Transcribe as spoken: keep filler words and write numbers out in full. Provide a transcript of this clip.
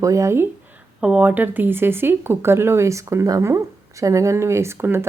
పోయాయి. ఆ వాటర్ తీసేసి కుక్కర్లో వేసుకుందాము. శనగల్ని వేసుకున్న.